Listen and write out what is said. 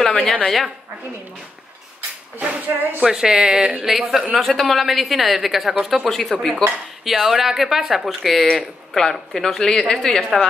De la mañana ya. Aquí mismo. Esa cuchara es Pues le hizo, no se tomó la medicina desde que se acostó, pues hizo pico. ¿Y ahora qué pasa? Pues que, claro, que no se le, esto ya estaba.